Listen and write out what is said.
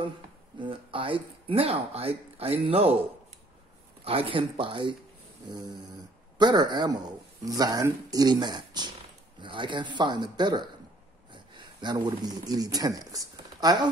I know I can buy better ammo than 80 match. I can find a better ammo. That would be 80 10X. I